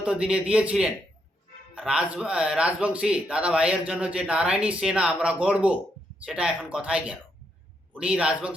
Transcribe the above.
দিনে দিয়েছিলেন রাজবংশী দাদা ভাইয়ের জন্য যে নারায়ণী সেনা আমরা গড়ব, সেটা এখন কথায় গেল। উনি রাজবংশী।